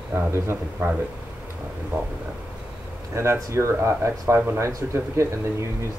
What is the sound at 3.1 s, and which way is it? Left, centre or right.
Speech, right.